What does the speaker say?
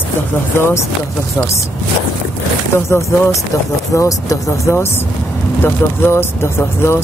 2 2 2 2 2 2 2 2 2 2 2 2 2 2 2 2 2 2 2 2.